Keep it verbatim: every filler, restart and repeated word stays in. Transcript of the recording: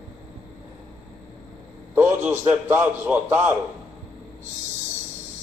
Todos os deputados votaram?